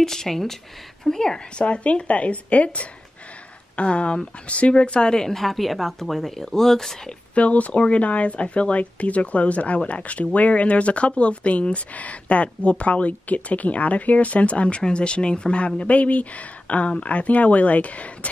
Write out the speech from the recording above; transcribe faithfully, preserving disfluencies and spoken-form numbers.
Huge change from here. So I think that is it. Um, I'm super excited and happy about the way that it looks. It feels organized. I feel like these are clothes that I would actually wear, and there's a couple of things that will probably get taken out of here since I'm transitioning from having a baby. Um, I think I weigh like